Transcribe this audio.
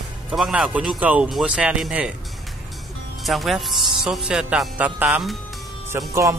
Các bác nào có nhu cầu mua xe liên hệ trang web shopxedap88.com.